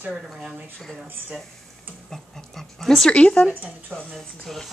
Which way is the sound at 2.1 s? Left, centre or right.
Centre.